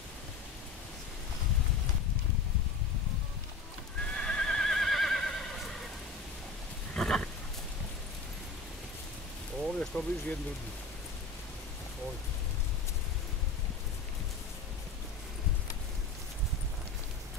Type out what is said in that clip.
Ovdje što bliže jedni drugim. Ovdje.